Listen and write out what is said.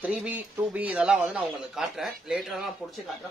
3B 2B இதெல்லாம் வந்து நான் உங்களுக்கு காட்டுறேன். லேட்டராக நான் பிடிச்சி காட்டுறேன்.